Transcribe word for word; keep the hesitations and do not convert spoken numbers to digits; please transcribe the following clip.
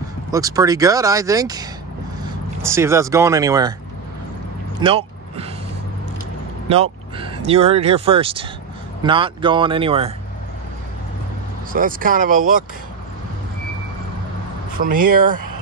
Looks pretty good, I think. Let's see if that's going anywhere. Nope. Nope. You heard it here first. Not going anywhere. So that's kind of a look from here.